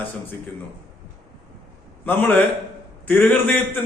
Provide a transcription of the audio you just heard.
ആശംസിക്കുന്നു. നമ്മള് തിരുഹൃദയത്തിന്റെ